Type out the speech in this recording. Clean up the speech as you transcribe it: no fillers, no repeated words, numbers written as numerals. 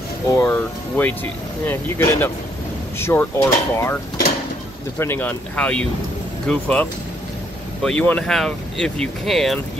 or way too, you could end up short or far, depending on how you goof up. But you want to have, if you can,